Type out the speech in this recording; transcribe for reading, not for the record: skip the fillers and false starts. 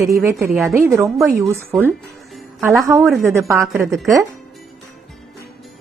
தெரியவே தெரியாது. இது ரொம்ப யூஸ்ஃபுல், அழகாவும் இருந்தது பார்க்கறதுக்கு.